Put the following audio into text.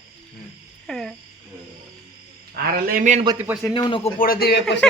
अरे लय मेणबत्ती पैसे नेऊ नको पुढे दिव्यापाशी.